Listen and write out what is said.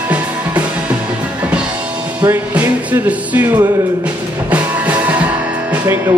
Break into the sewer, take the